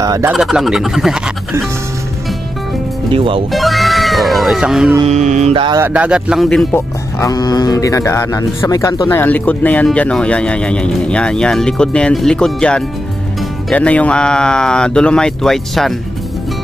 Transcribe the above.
Dagat lang din. Di wow. Oo, isang dagat lang din po ang dinadaanan. Sa may kanto na yan, likod na yan dyan, oh. Yan, yan, yan, yan, yan, yan, yan. Likod na yan, likod dyan. Yan na yung Dolomite White Sand.